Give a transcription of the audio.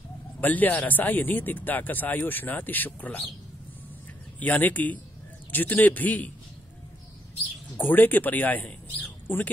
बल्या रसायनी तिक्ता कसायो श्नाति शुक्रला, यानी कि जितने भी घोड़े के पर्याय हैं उनके।